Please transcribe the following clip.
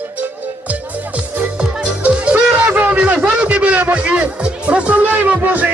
Всі разом і за руки беремо і прославляємо Боже.